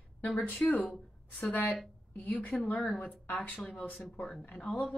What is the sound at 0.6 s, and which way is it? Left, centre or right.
A woman's voice, left.